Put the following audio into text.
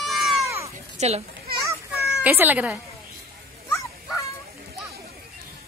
चलो, कैसे लग रहा है?